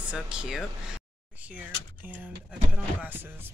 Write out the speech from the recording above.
So cute. Here, and I put on glasses.